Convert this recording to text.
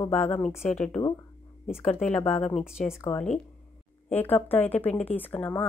బాగా మిక్స్ అయ్యేటట్టు విస్కర్తో ఇలా బాగా మిక్స్ చేసుకోవాలి. ఏ కప్తో అయితే పిండి తీసుకున్నామో